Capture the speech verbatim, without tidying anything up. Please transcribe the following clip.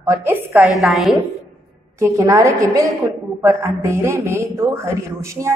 और इस sky line के किनारे के बिल्कुल ऊपर अंधेरे में दो हरी रोशनियां।